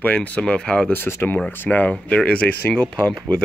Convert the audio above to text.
Explain some of how the system works. Now, there is a single pump with